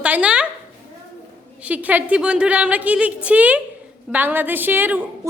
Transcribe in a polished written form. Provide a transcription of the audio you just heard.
তাই না? শিক্ষার্থী বন্ধুরা, আমরা কি লিখছি? বাংলাদেশের।